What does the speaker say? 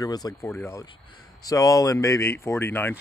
Was like $40. So all in maybe $840,